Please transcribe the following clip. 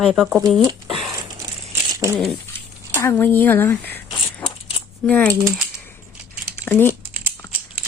ส่ประกบอย่างนี้ ตั้งไว้อย่างนี้ก่อนแล้วกัน ง่ายดี อันนี้